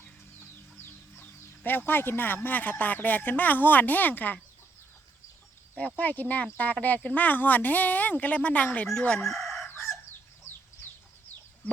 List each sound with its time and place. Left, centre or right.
1.1 s bird: left
1.9 s speech: left
5.7 s speech: centre
8.9 s crowing: centre
9.3 s chicken: centre
9.6 s chicken: left